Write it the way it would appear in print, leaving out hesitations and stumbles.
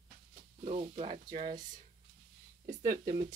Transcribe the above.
Little black dress. It's the